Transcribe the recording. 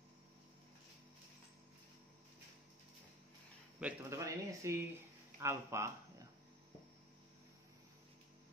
Baik teman-teman, ini si Alfa ya.